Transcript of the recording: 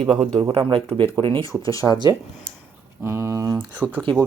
বাহুর দৈর্ঘ্যটা আমরা একটু বের করে নিই সূত্রের সাহায্যে। সূত্র কি?